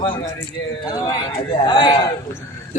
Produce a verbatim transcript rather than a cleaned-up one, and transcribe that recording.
అదే.